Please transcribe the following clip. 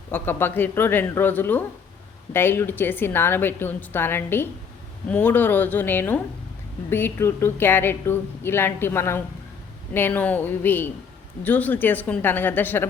ఒక బకెట్లో 2 రోజులు డైల్యూట్ చేసి నానబెట్టి ఉంచుతానండి. మూడో రోజు నేను బీట్రూటు, క్యారెట్ ఇలాంటి నేను ఇవి జ్యూసులు చేసుకుంటాను కదా,.